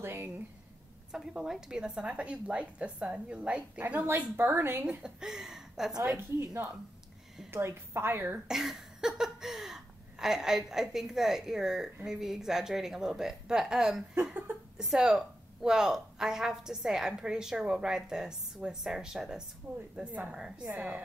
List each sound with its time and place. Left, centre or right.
0.0 s a sound: right
1.1 s a woman's voice: centre
3.8 s a woman's voice: right
4.8 s a woman's voice: centre
6.3 s a woman's voice: right
8.5 s a woman's voice: centre
19.7 s a woman's voice: right
20.0 s a woman's voice: centre